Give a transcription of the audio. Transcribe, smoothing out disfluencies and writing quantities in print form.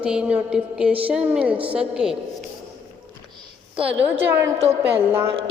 دی نوٹیفکیشن مل سکے۔ گھروں جان توں پہلاں۔